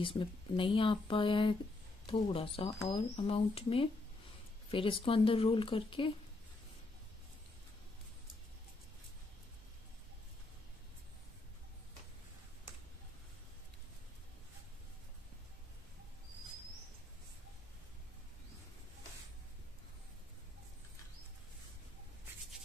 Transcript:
इसमें नहीं आ पाया है, थोड़ा सा और अमाउंट में, फिर इसको अंदर रोल करके।